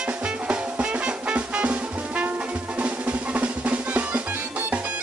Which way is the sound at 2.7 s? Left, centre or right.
Centre.